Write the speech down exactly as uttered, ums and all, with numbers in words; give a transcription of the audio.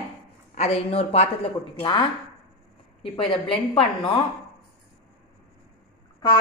அதை இன்னொரு பாத்திரத்தில் கொட்டிக்கலாம். இப்போ இதை பிளெண்ட் பண்ணோம்.